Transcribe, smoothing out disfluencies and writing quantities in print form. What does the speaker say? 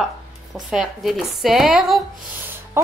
Pour faire des desserts.